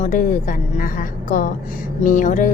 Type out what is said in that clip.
อเดอร์กันนะคะ ก็มีออเดอร์